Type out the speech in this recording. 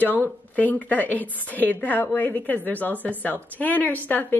Don't think that it stayed that way because there's also self-tanner stuff in